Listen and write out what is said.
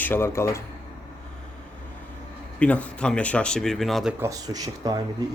Əşyalar qalır. Bina tam yaşayışlı bir binadır. Qaz, su, işıq daimidir.